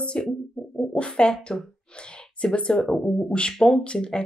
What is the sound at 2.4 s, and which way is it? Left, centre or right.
A woman's voice, left.